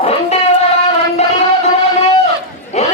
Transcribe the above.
2,100 అడుగుల దూరాన్ని.